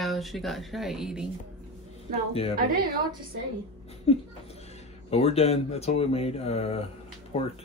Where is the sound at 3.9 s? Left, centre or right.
Centre.